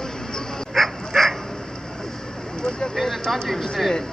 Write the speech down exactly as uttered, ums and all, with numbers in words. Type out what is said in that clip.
平成さんじゅういちねん。